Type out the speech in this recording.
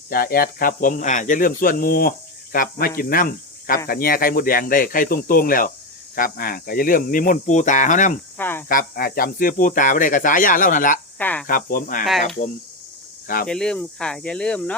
จ่าแอดครับผมอย่าลืมส่วนหมูครับมากินน้ำครับ ค่ะ ขันแย่ไข่มดแดงได้ไข่ตรงๆแล้วครับก็อย่าลืมนิมนต์ปูตาเฮาน้ำ ค่ะ ครับจำซื้อปูตาไว้ได้กับสายาเล่านั่นละ ค่ะ ครับผม ค่ะ ครับผมครับ อย่าลืมค่ะ อย่าลืมเนาะ